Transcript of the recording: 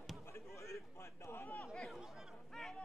Nur 11 Mann da.